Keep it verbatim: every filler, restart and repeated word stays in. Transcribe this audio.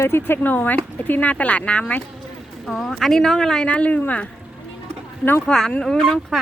อที่เทคโนไหมไอ้ที่หน้าตลาดน้ำไหม อ๋อ อันนี้น้องอะไรนะลืมอ่ะ น้องขวัญอุ้ยน้องขวัญ